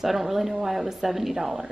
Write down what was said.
So I don't really know why it was $70.